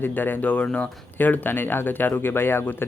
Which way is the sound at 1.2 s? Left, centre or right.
Left.